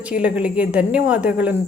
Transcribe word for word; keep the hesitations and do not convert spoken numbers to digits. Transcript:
ಚೀಲಗಳಿಗೆ ಧನ್ಯವಾದಗಳನ್ನು.